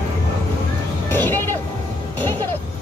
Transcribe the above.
左だ。